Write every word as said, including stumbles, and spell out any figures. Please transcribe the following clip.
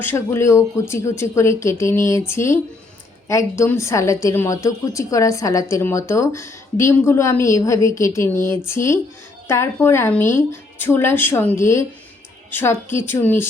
শসাগুলিও কুচি কুচি করে কেটে নিয়েছি, একদম সালাতের মতো, কুচি করা সালাতের মতো। ডিমগুলো আমি এভাবে কেটে নিয়েছি। তারপর আমি ছোলার সঙ্গে সব কিছু মিশিয়ে।